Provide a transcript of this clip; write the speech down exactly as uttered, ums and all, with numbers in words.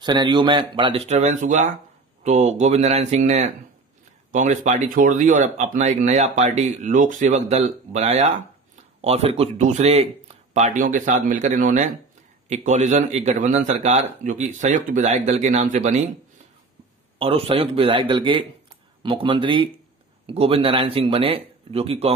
Scenario में बड़ा disturbance हुआ, तो गोविंद नारायण सिंह ने कांग्रेस पार्टी छोड़ दी और अपना एक नया पार्टी लोक सेवक दल बनाया और फिर कुछ दूसरे पार्टियों के साथ मिलकर इन्होंने एक कोलिजन, एक गठबंधन सरकार जो कि संयुक्त विधायक दल के नाम से बनी और उस संयुक्त विधायक दल के मुख्यमंत्री गोविंद नारायण सिंह बने, जो कि।